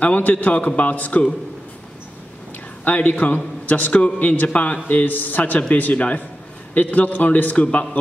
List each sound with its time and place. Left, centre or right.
0.0 s a man's voice: left
2.8 s a man's voice: left